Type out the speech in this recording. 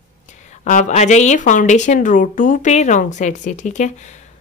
अब आ जाइए फाउंडेशन रो 2 पे रॉन्ग साइड से, ठीक है।